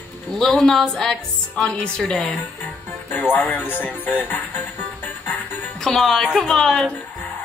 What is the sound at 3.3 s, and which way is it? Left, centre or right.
Speech, left.